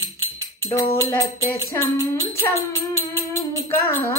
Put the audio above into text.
डोलत छम छम।